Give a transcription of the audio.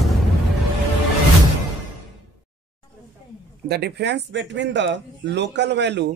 The difference between the local value